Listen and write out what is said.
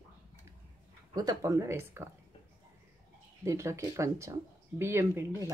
ఊతప్పంలో వేసుకోవాలి. దీంట్లోకి కొంచెం బియ్యం పిండి ఇలా.